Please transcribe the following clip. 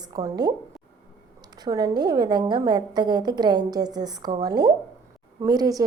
చూడండి, ఈ విధంగా మెత్తగా అయితే గ్రైండ్ చేసేసుకోవాలి. మీరు.